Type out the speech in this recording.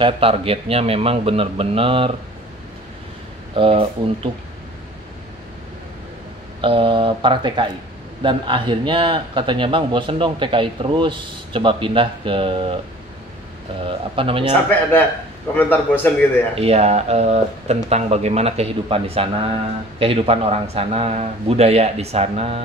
Saya targetnya memang benar-benar untuk para TKI. Dan akhirnya katanya, "Bang, bosen dong TKI terus, coba pindah ke apa namanya?" Sampai ada komentar bosan gitu ya? Iya, tentang bagaimana kehidupan di sana, kehidupan orang sana, budaya di sana.